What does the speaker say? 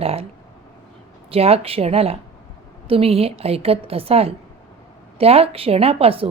ज्या क्षणाला तुम्ही हे ऐकत असाल त्या क्षणापासून.